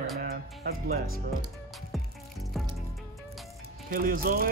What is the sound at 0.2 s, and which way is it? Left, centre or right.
Music, right.